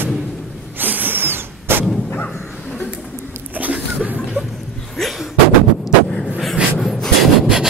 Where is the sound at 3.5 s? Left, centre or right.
Right.